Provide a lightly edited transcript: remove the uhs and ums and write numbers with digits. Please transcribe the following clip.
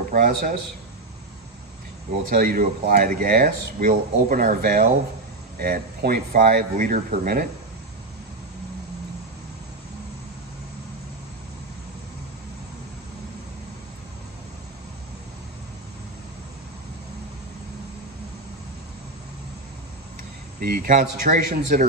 Process. It will tell you to apply the gas. We'll open our valve at 0.5 liter per minute. The concentrations that are